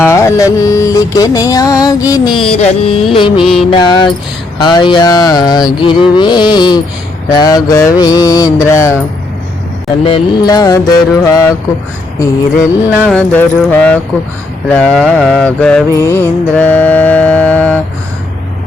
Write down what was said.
ಹಾಲಲ್ಲಿ ಕೆನೆಯಾಗಿ ನೀರಲ್ಲಿ ಮೀನಾಗಿ ಹಾಯಾಗಿರುವೆ ರಾಘವೇಂದ್ರ. ಅಲ್ಲೆಲ್ಲಾದರೂ ಹಾಕು, ನೀರೆಲ್ಲಾದರೂ ಹಾಕು ರಾಘವೇಂದ್ರ.